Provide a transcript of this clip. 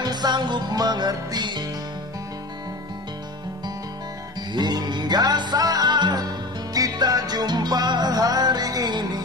Sanggup mengerti. Hingga saat kita jumpa hari ini.